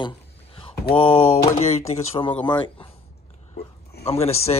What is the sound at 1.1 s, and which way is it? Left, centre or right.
Speech, left.